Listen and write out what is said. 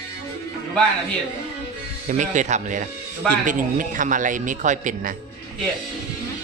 อยู่บ้านนะพี่ ยังไม่เคยทำเลยนะ อยู่บ้าน กินเป็นไม่ทำอะไรไม่ค่อยเป็นนะ พี่